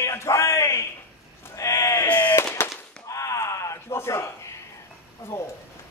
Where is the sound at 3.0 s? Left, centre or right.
Left.